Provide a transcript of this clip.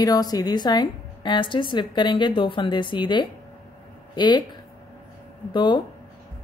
रो सीधी side as slip करेंगे, दो फंदे सीधे, 1 2।